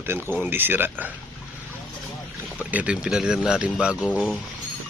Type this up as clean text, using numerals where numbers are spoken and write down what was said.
Natin kung hindi sira. Ito yung pinalitan natin bagong.